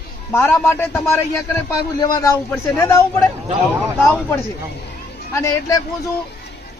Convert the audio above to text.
મારા માટે તમારે અહીંયા કને પાછું લેવા દાવું પડશે ને? દાવું પડે, દાવું પડશે. અને એટલે કહું છું.